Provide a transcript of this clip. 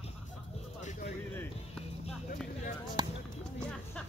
What do you think?